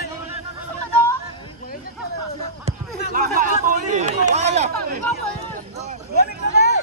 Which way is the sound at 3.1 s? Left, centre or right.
Right.